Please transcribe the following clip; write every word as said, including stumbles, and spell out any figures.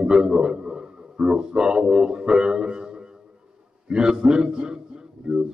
Sender für Star Wars Fans, die es sind, die es.